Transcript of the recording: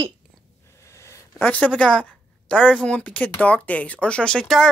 Next up, we got Diary of a Wimpy Kid Dark Days. Or should I say Diary